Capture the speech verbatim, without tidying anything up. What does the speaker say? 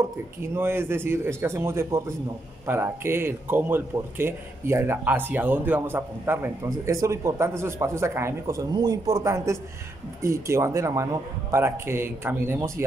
Aquí no es decir, es que hacemos deporte, sino para qué, el cómo, el por qué y hacia dónde vamos a apuntarle. Entonces, eso es lo importante, esos espacios académicos son muy importantes y que van de la mano para que encaminemos y